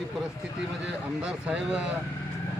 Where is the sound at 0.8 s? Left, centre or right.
Centre.